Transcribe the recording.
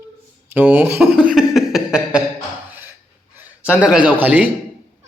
हो, संध्याकाळी जाऊ खाली.